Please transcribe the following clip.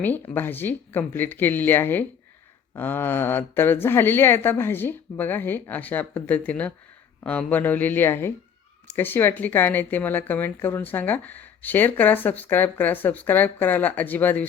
मी भाजी कंप्लीट केलेली आहे. तर झालेली आहे आता भाजी. बघा, हे अशा पद्धतीनं बनवलेली आहे. कशी वाटली काय नाही ते मला कमेंट करून सांगा. शेअर करा, सबस्क्राईब करा. सबस्क्राईब करायला अजिबात.